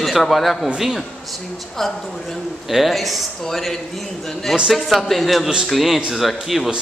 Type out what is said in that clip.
Trabalhar com vinho? Gente, adorando. É? A história é linda, né? Você que está atendendo os clientes aqui, você